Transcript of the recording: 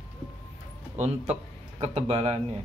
Untuk ketebalannya.